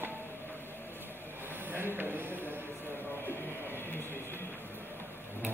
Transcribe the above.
Many believe that it's about initiation.